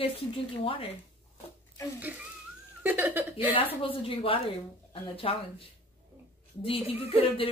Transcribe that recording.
Guys keep drinking water? You're not supposed to drink water on the challenge. Do you think you could have did it?